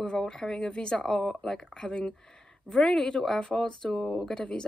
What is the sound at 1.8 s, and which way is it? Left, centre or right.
A woman's voice, left.